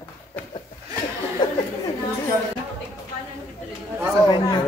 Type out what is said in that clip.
Sa venue.